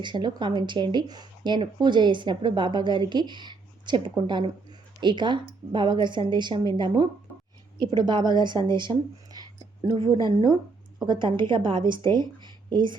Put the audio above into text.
సెక్షన్లో కామెంట్ చేయండి. నేను పూజ చేసినప్పుడు బాబాగారికి చెప్పుకుంటాను. ఇక బాబాగారి సందేశం విందాము. ఇప్పుడు బాబాగారి సందేశం: నువ్వు నన్ను ఒక తండ్రిగా భావిస్తే ఈ